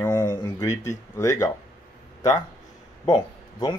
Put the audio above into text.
Um grip legal, tá? Bom, vamos